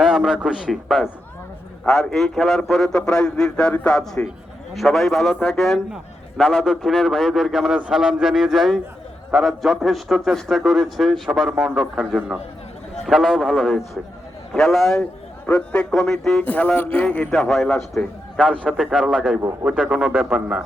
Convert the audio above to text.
হ্যাঁ, আমরা খুশি, বাস। আর এই খেলার পরে তো প্রাইজ নির্ধারিত আছে। সবাই ভালো থাকেন। নালা দক্ষিণের ভাইদেরকে আমরা সালাম জানিয়ে যাই। তারা যথেষ্ট চেষ্টা করেছে সবার মন রক্ষার জন্য। খেলাও ভালো হয়েছে। খেলায় প্রত্যেক কমিটি খেলার নিয়ে এটা হয় লাস্টে কার সাথে কার লাগাইবো, ওইটা কোনো ব্যাপার না।